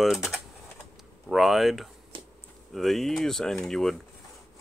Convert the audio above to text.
Ride these and you would